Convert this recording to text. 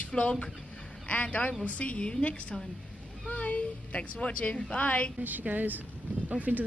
Vlog, and I will see you next time. Bye. Thanks for watching. Bye. There she goes, off into the